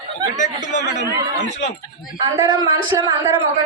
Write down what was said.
ఒకటే కుటుంబం మేడం, మనుషులం. అందరం మనుషులం, అందరం.